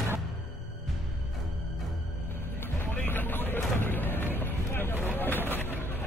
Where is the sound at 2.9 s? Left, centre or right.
Left.